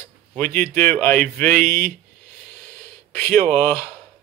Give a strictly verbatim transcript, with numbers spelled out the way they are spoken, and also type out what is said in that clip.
Would you do a V Pure?